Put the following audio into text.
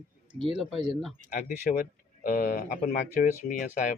गेलं पाहिजे ना. अगदी शेवट, आपण मागच्या वेळेस मी असं.